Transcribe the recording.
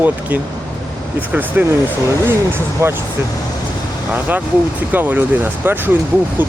Фотки. І з Христиною Соловій він щось бачиться. А так був цікава людина. Спершу він був.